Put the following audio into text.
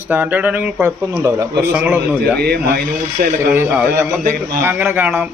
Standard ആണെങ്കിൽ കുഴപ്പമൊന്നും ഉണ്ടാവില്ല, പ്രശ്നങ്ങളൊന്നുമില്ല. ചെറിയ മൈന്യൂട്ട്സ്. അത് നമുക്ക് അങ്ങനെ കാണാം.